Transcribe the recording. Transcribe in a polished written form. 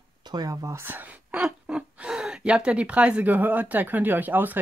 Teuer war's. Ihr habt ja die Preise gehört, da könnt ihr euch ausrechnen.